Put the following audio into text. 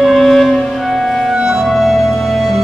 (no speech)